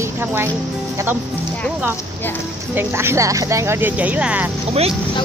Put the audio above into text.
Tham quan Kà Tum, đúng không con? Dạ. Hiện tại là đang ở địa chỉ là không biết.